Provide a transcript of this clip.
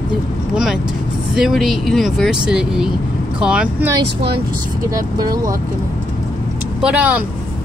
Liberty University car. Nice one. Just figured that better luck. But.